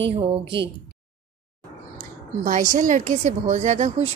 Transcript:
होगी। बादशाह लड़के से बहुत ज़्यादा खुश।